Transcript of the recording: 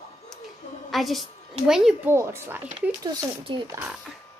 When you're bored, like, who doesn't do that?